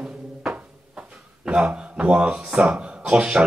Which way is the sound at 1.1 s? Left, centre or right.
Centre.